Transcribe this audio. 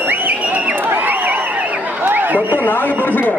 மொத்தம் 4 பரிசுங்க.